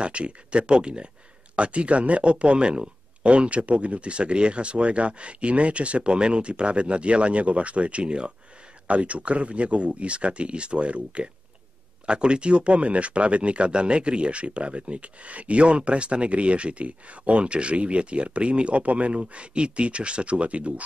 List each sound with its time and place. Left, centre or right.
0.0 s speech: right